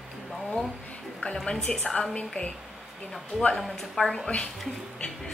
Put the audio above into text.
Bango. Yung kalamansi sa amin kay ginakuha laman sa farm oil.